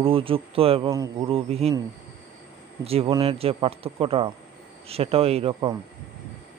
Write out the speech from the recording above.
গুরুযুক্ত এবং গুরুবিহীন জীবনের যে পার্থক্যটা, সেটাও এইরকম।